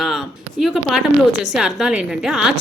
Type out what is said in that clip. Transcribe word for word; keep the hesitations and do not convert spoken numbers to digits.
ఈ యొక్క పాఠంలో వచ్చేసి అర్థాలు ఏంటంటే.